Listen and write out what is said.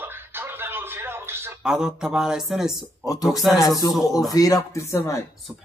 Tabar daran oo feeraha ku tirsan. Adoo tabaalaysanayso oo tuugsanayso suuqa oo feeraha ku tirsamayo.